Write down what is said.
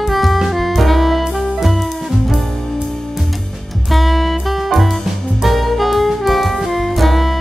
(no speech)